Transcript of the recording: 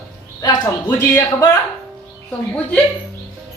આ શંભુજી એ ખબર હે? શંભુજી?